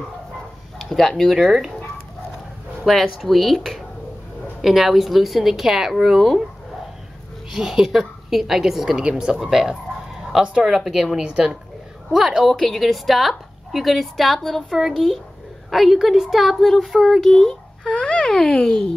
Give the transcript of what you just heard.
He got neutered last week, and now he's loose in the cat room. I guess he's going to give himself a bath. I'll start it up again when he's done. What? Oh, okay, you're going to stop? You're going to stop, little Fergie? Are you going to stop, little Fergie? Hi.